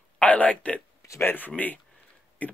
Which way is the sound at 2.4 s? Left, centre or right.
Left.